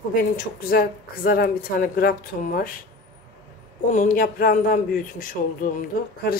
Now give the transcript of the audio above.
Bu benim çok güzel kızaran bir tane graptom var. Onun yaprağından büyütmüş olduğumdu.